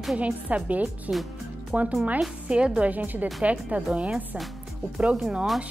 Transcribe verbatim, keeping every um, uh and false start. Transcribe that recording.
A gente saber que quanto mais cedo a gente detecta a doença, o prognóstico